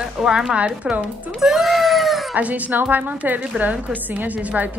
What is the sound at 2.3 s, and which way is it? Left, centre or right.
Speech, right.